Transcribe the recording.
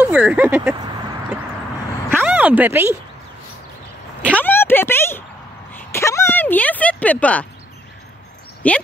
Over. Come on, Pippi. Come on, Pippi. Come on, viens ici, Pippa. Viens.